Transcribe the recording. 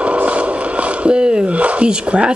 Whoa, these graphics.